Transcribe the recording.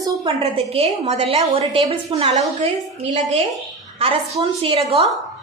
soup பண்ணுறதுக்கு முதல்ல 1 table spoon அளவுக்கு மிளகு, அரை ஸ்பூன் சீரகம்,